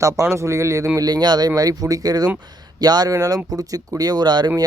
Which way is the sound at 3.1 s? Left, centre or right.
Right.